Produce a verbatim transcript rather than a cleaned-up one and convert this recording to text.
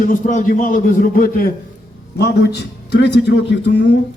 Насправді мали би зробити, мабуть, тридцять років тому.